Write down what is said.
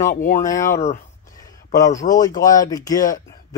Not worn out, but I was really glad to get